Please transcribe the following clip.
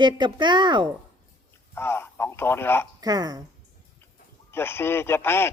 7 กับ 9 สองตัวนี่ละ ค่ะ 74 75